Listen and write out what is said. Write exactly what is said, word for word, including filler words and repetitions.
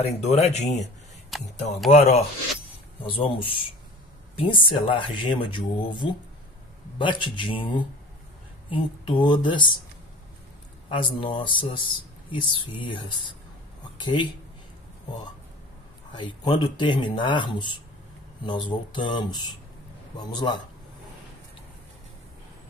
Douradinha. Então agora, ó, nós vamos pincelar gema de ovo batidinho em todas as nossas esfirras, ok? Ó, aí quando terminarmos, nós voltamos. Vamos lá.